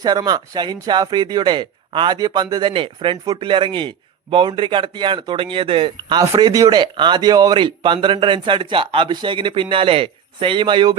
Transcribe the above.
ശർമ്മ ഷഹീൻ ഷാ അഫ്രീദിയുടെ ആദ്യ പന്ത് തന്നെ ഫ്രണ്ട് ഫുട്ടിലിറങ്ങി ബൗണ്ടറി കടത്തിയാണ് തുടങ്ങിയത്. അഫ്രീദിയുടെ ആദ്യ ഓവറിൽ 12 റൺസ് അടിച്ച അഭിഷേകിന് പിന്നാലെ സൈം അയൂബ്.